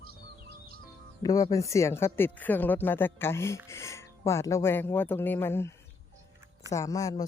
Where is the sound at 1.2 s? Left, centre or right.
Centre.